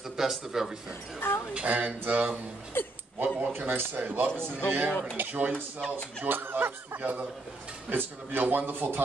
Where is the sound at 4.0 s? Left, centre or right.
Right.